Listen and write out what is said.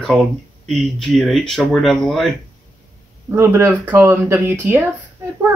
Column E, G, and H somewhere down the line. A little bit of column WTF. It worked.